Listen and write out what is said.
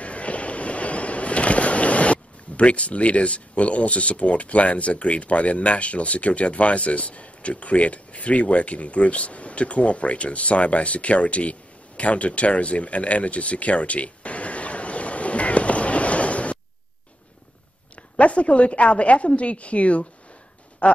BRICS leaders will also support plans agreed by their national security advisors to create three working groups to cooperate on cyber security, counter-terrorism and energy security. Let's take a look at the FMDQ.